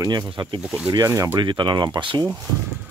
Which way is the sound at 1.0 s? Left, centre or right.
Right.